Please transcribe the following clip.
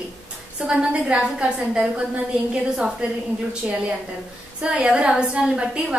So కొంతమంది graphic cards అంటారు, కొంతమంది ఇంకేదో సాఫ్ట్వేర్ ఇంక్లూడ్ చేయాలి అంటారు. సో ఎవరి అవసరాలను బట్టి.